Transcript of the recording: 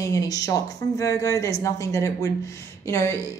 Any shock from Virgo. There's nothing that it would, you know,